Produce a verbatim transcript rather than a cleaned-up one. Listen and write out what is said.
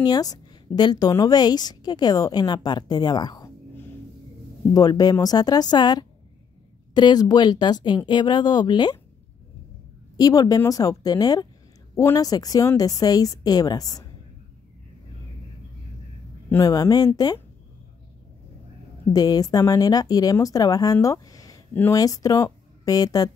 Del tono beige que quedó en la parte de abajo. Volvemos a trazar tres vueltas en hebra doble y volvemos a obtener una sección de seis hebras. Nuevamente, de esta manera iremos trabajando nuestro petate.